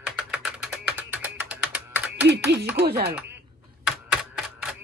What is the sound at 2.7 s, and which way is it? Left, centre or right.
Speech, right.